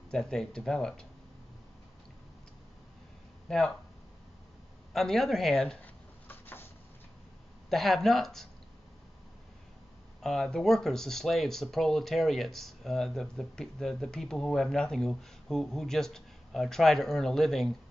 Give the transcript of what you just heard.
that they've developed. Now, on the other hand, the have-nots, the workers, the slaves, the proletariats, the people who have nothing, who just try to earn a living.